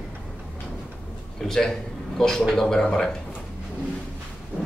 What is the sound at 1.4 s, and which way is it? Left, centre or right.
A man's voice, centre.